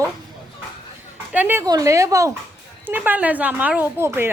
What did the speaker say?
တစ်နှစ်ကို ၄ ပုံး နှစ်ပတ်လည်စာ မတို့ပို့ပေးတာ။